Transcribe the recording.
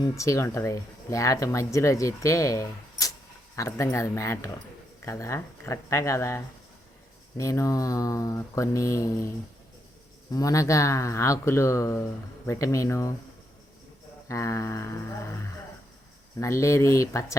మంచిగా ఉంటుంది. లేకపోతే మధ్యలో చెప్తే అర్థం కాదు మ్యాటర్ కదా, కరెక్టా కదా? నేను కొన్ని మునగ ఆకులు విటమిను, నల్లేరి పచ్చ.